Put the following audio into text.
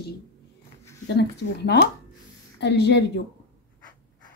إذا نكتبو هنا الجري.